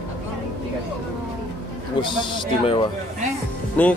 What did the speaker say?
Wush, istimewa. Nih.